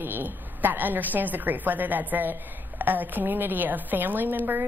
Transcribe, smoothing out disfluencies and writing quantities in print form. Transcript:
That understands the grief, whether that's a community of family members.